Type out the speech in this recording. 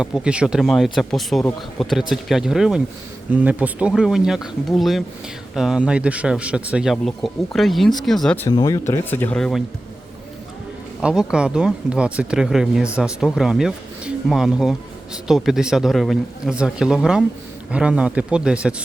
Поки що тримаються по 40, по 35 гривень, не по 100 гривень, як були. Найдешевше це яблуко українське за ціною 30 гривень. Авокадо 23 гривні за 100 грамів, манго 150 гривень за кілограм, гранати по 10.